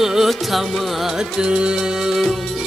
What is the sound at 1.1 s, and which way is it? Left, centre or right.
Music, centre.